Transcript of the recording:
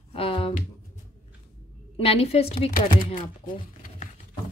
Manifest भी कर रहे हैं आपको।